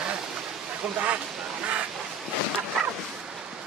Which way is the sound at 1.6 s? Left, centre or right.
Right.